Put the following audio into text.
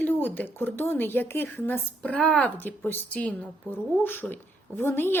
Люди, кордони яких насправді постійно порушують, вони